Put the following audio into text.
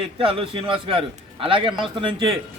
వ్యక్తి అల్లు శ్రీనివాస్ గారు. అలాగే సంస్థ నుంచి